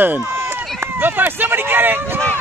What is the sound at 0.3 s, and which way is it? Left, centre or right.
Run, right.